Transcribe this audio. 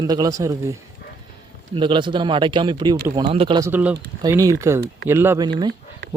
இந்த கலசம் இருக்குது. இந்த கலசத்தை நம்ம அடைக்காமல் இப்படியே விட்டு போனால் அந்த கலசத்தில் உள்ள பயணி இருக்காது. எல்லா பயணியுமே.